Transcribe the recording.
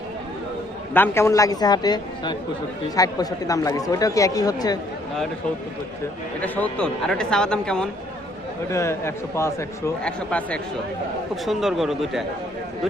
দাম কেমন লাগিছে হাটে? 60-65। 60-65 দাম লাগিছে। ওইটাও কি একই হচ্ছে? না, এটা 70 করছে। এটা 70। আর ওটা চাওয়া দাম কেমন? ওটা 105, 100। 105, 100। খুব সুন্দর গরু দুইটা।